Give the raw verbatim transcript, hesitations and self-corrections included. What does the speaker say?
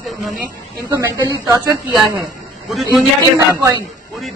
उन्होंने इनको mentally torture किया है। पूरी दुनिया के सामने। पॉइंट। पूरी।